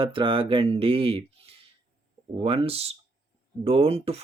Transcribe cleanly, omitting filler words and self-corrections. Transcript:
త్రాగండి. Once don't.